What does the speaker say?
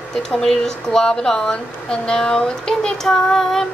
They told me to just glob it on, and now it's Band-Aid time.